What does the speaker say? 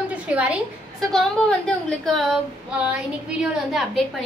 To Srivari. So combo வந்து உங்களுக்கு இன்னைக்கு வீடியோவில் வந்து அப்டேட் பண்ணி.